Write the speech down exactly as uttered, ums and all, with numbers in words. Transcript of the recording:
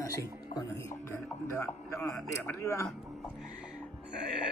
Así, coño, aquí. Da, da, da, para arriba.